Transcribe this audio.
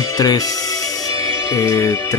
3.